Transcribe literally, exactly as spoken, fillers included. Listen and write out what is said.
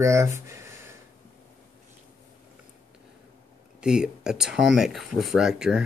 The atomic refractor.